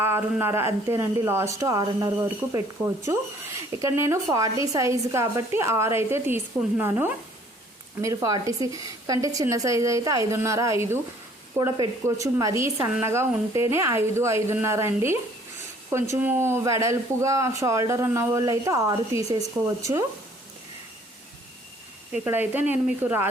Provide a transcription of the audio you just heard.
6.5 అంతేనండి, లాస్ట్ 6.5 వరకు పెట్టుకోవచ్చు. ఇక్కడ నేను 40 సైజు కాబట్టి 6 అయితే తీసుకుంటున్నాను. మీరు 40 కంటే చిన్న సైజు అయితే 5.5, 5 కూడా పెట్టుకోవచ్చు. మరీ సన్నగా ఉంటేనే 5, 5.5 అండి. కొంచెము వెడల్పుగా షోల్డర్ ఉన్న వాళ్ళు అయితే 6 తీసేసుకోవచ్చు. ఇక్కడైతే నేను మీకు.